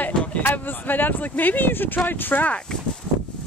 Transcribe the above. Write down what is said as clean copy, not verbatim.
My dad was like, maybe you should try track.